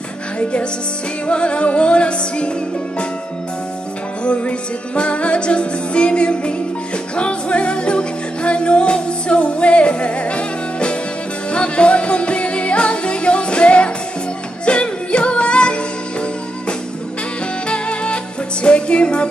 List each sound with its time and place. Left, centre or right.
0.4 s music: left
4.2 s music: left
17.6 s music: left